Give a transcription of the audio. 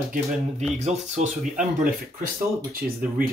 I've given the Exalted Sorcerer the Umbralefic Crystal, which is the